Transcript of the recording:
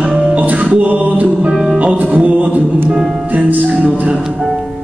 Od chłodu, od głodu, tęsknota.